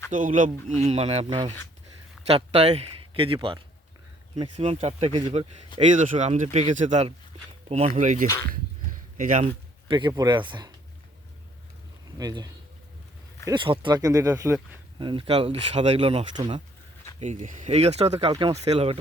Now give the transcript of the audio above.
তো ওগুলো মানে আপনার 4টায় কেজি পার, ম্যাক্সিমাম 4টা কেজি পার। এই যে দর্শক, আম যে পেকেছে তার প্রমাণ হলো এই যে আম পেকে পড়ে আছে। এই যে এটা ছত্রাক, কিন্তু এটা আসলে কাল সাদাগুলো নষ্ট না। এই যে এই গাছটা হয়তো কালকে আমার সেল হবে।